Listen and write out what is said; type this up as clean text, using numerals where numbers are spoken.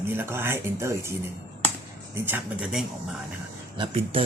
นี้แล้วก็ให้ enter อีกทีหนึ่ง ลิ้นชักมันจะเด้งออกมานะฮะแล้วปรินเตอร์